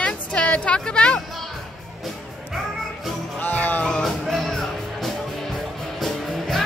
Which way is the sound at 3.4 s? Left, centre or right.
Left.